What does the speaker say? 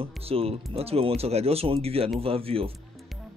So not we want to talk. I just want to give you an overview of.